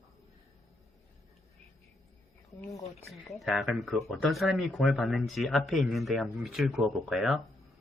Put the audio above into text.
없는 것 같은데. 자, 그럼 그 어떤 사람이 공을 받는지 앞에 있는데 한번 밑줄 그어볼까요?